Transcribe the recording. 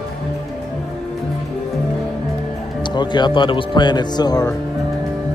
Okay, I thought it was playing itself. Or